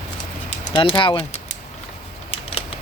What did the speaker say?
ร้านข้าวไง